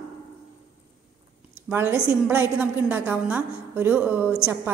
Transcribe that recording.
വളരെ സിമ്പിളായിട്ട് നമുക്ക് ഉണ്ടാക്കാവുന്ന ഒരു ചപ്പാത്തി.